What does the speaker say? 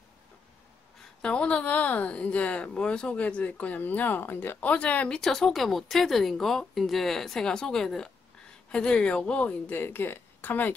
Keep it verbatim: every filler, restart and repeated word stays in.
자, 오늘은 이제 뭘 소개해 드릴 거냐면요. 이제 어제 미처 소개 못 해드린 거 이제 제가 소개해 드리려고 이제 이렇게 카메라.